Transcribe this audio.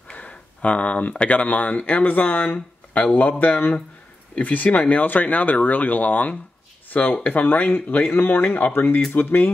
I got them on Amazon. I love them. If you see my nails right now, they're really long. So if I'm running late in the morning, I'll bring these with me.